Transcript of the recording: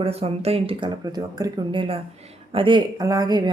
కూడా సొంత ఇంటి కల ప్రతి ఒక్కరికి ఉండేలా అదే అలాగే.